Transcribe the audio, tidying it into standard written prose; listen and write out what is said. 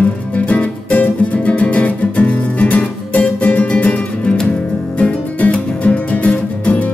(no speech)